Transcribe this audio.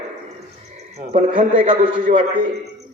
पण खंत एका गोष्टीची वाटते.